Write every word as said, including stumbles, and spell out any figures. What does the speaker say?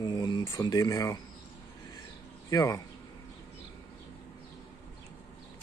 Und von dem her, ja.